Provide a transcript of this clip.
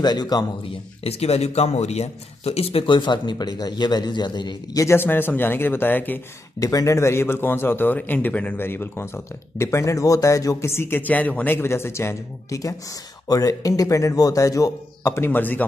Value कम हो रही है, इसकी वैल्यू कम हो रही है, तो इस पर कोई फ़र्क नहीं पड़ेगा, ये वैल्यू ज़्यादा ही रहेगी। ये जस्ट मैंने समझाने के लिए बताया कि डिपेंडेंट वेरिएबल कौन सा होता है और इंडिपेंडेंट वेरिएबल कौन सा होता है। डिपेंडेंट वो होता है जो किसी के चेंज होने की वजह से चेंज हो, ठीक है, और इंडिपेंडेंट वो होता है जो अपनी मर्जी का।